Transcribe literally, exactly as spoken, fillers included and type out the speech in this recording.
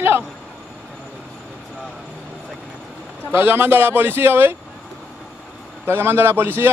Está llamando a la policía, ¿ve? Está llamando a la policía.